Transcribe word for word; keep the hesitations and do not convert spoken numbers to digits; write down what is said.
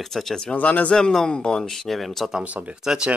Chcecie związane ze mną, bądź nie wiem, co tam sobie chcecie.